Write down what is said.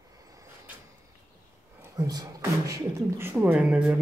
Это душевая, наверное.